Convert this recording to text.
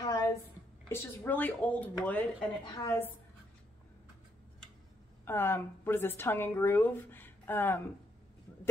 It's just really old wood, and it has, what is this, tongue and groove?